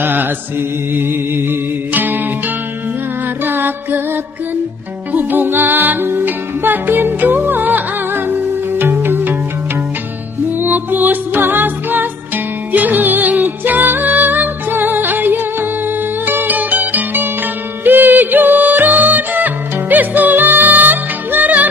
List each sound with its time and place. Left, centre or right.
0.0 s mantra: right
3.4 s music: right
5.1 s music: right
10.6 s music: right